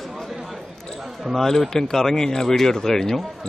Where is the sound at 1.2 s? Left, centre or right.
Centre.